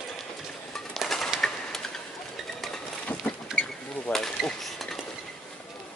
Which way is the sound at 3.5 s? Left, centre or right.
Centre.